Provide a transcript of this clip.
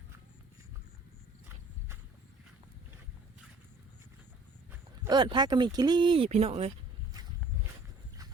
เอิ้นไผก็มีกิลี่อยู่พี่น้องเอ้ย